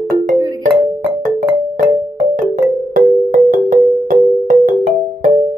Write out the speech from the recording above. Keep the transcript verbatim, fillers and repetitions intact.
Do it again.